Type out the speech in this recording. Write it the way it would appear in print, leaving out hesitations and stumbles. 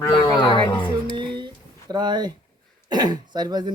টাকা লাগাই দিছে উনি প্রায় 4-5 দিন।